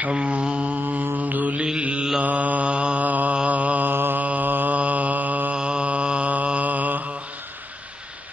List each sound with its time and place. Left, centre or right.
0.1 s mantra: right
0.7 s mantra: right
1.6 s mantra: right
3.9 s mantra: right
4.2 s mantra: right
5.6 s mantra: right